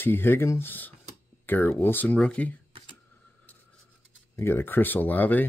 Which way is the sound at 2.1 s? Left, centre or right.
Centre.